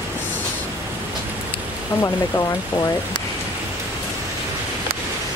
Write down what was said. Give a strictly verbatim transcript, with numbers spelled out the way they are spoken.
I'm gonna make a run for it.